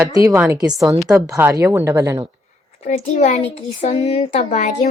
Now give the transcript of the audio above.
ప్రతి వానికి సొంత భార్య ఉండవలెను. ప్రతి వానికి సొంత భార్య.